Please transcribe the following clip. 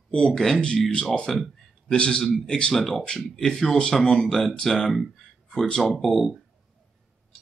or games you use often, this is an excellent option. If you're someone that, for example,